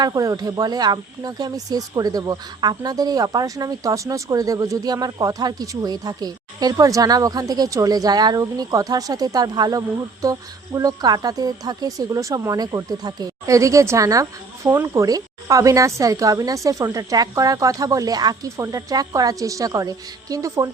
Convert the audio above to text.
করে ওঠে, বলে আপনাকে আমি শেষ করে দেব, আপনাদের এই অপারেশন আমি তছনছ করে দেবো যদি আমার কথার কিছু হয়ে থাকে। এরপর জানাব ওখান থেকে চলে যায় আর অগ্নি কথার সাথে তার ভালো মুহূর্তগুলো কাটাতে থাকে, সেগুলো সব মনে করতে থাকে। এদিকে জানাব ফোন করে অবিনাশ স্যারকে, অবিনাশ স্যার ফোনটা ট্র্যাক করার কথা বললে আকি ফোনটা ট্র্যাক করার চেষ্টা করে, কিন্তু ফোন।